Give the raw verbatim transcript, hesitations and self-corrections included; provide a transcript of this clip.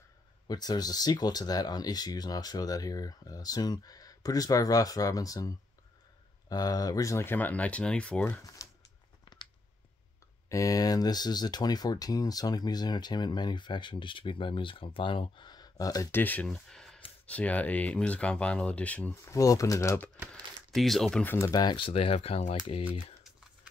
Which there's a sequel to that on Issues, and I'll show that here uh, soon. Produced by Ross Robinson. Uh, originally came out in nineteen ninety-four. And this is the twenty fourteen Sonic Music Entertainment manufactured and distributed by Music on Vinyl uh, edition. So yeah, a Music on Vinyl edition. We'll open it up. These open from the back, so they have kinda like a